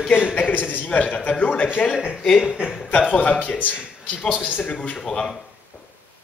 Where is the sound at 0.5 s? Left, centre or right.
Left.